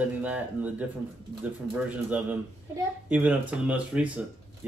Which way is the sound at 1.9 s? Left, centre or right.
Centre.